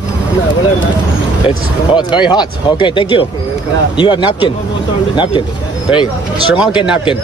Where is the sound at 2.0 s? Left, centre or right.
Centre.